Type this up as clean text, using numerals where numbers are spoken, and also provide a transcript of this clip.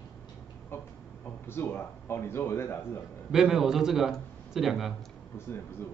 哦哦，不是我啦。哦，你说我在打字啊？没有没有，我说这个啊，这两个啊。不是不是我。